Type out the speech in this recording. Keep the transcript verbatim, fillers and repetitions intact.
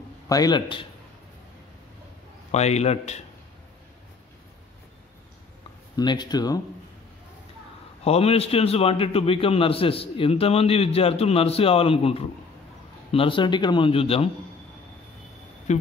Pilot, pilot. Next, how many students wanted to become nurses? ఎంతమంది విద్యార్థులు nurse కావాలనుకుంటారు? Nurse అంటే ఇక్కడ మనం చూద్దాం.